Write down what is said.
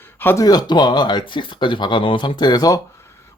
하드웨어 또한 RTX까지 박아놓은 상태에서.